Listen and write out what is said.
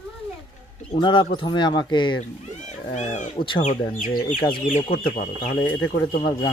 ওনারা প্রথমে আমাকে উৎসাহ দেন যে এই কাজগুলো করতে পারো, তাহলে এতে করে তোমার গ্রাম।